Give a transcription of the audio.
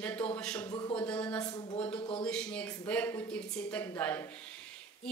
Для того, щоб виходили на свободу колишні екс-беркутівці і так далі.